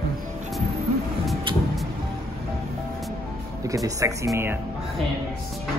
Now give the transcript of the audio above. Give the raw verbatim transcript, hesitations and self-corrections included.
Look at this sexy man.